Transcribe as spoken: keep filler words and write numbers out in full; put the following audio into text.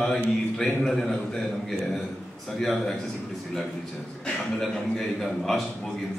ಈ ಟ್ರೈನ್ಗಳಲ್ಲಿ ಏನಾಗುತ್ತೆ, ನಮಗೆ ಸರಿಯಾದ ಆಕ್ಸೆಸಿಬಿಲಿಟೀಸ್ ಇಲ್ಲ ವೀಲ್ ಚೇರ್ಸ್. ಆಮೇಲೆ ನಮಗೆ ಈಗ ಲಾಸ್ಟ್ ಬೋಗಿ ಅಂತ.